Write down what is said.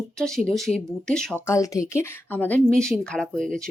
বুথটা ছিল সেই বুথে সকাল থেকে আমাদের মেশিন খারাপ হয়ে গেছিলো।